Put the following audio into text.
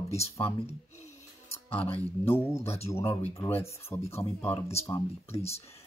This family, and I know that you will not regret for becoming part of this family. Please.